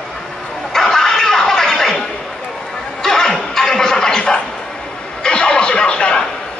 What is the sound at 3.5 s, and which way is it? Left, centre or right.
Music, centre.